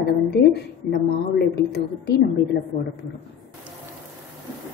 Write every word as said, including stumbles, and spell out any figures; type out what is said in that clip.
அதை வந்து இந்த மாவில் இப்படி தொகுத்தி நம்ம இதில் போட போகிறோம்.